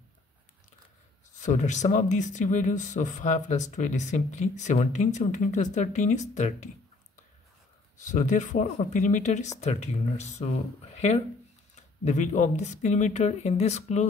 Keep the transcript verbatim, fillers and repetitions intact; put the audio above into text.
So the sum of these three values, so five plus twelve is simply seventeen, seventeen plus thirteen is thirty. So therefore our perimeter is thirty units. So here the value of this perimeter in this close.